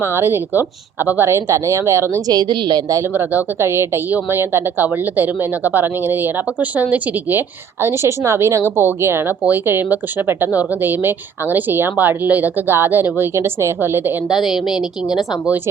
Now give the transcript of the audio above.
മാറി നിൽക്കും. അപ്പോൾ പറയും, തന്നെ ഞാൻ വേറൊന്നും ചെയ്തില്ലല്ലോ, എന്തായാലും വ്രതമൊക്കെ കഴിയട്ടെ, ഈ ഉമ്മ ഞാൻ തന്റെ കവിളിൽ തരും എന്നൊക്കെ പറഞ്ഞ് ഇങ്ങനെ ചെയ്യണം. അപ്പോൾ കൃഷ്ണൻ ഒന്ന് ചിരിക്കുകയെ. അതിനുശേഷം നവീൻ അങ്ങ് പോവുകയാണ്. പോയി കഴിയുമ്പോൾ കൃഷ്ണ പെട്ടെന്ന് ഓർക്കും, ദൈവമേ അങ്ങനെ ചെയ്യാൻ പാടില്ലല്ലോ, ഇതൊക്കെ ഗാഥ അനുഭവിക്കേണ്ട സ്നേഹമല്ലേ, ഇത് എന്താ ദൈവമേ എനിക്കിങ്ങനെ സംഭവിച്ചത്.